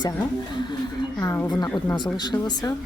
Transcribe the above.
Ця, вона одна залишилася.